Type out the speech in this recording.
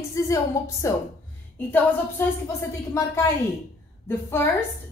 É uma opção. Então, as opções que você tem que marcar aí: the first,